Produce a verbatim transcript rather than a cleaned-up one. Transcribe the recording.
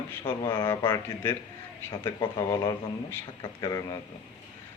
সর্বহারা পার্টিদের সাথে কথা বলার জন্য, সাক্ষাৎকার নেওয়ার জন্য।